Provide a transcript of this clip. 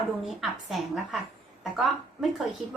ดวงนี้อับแสงแล้วค่ะ แต่ก็ไม่เคยคิด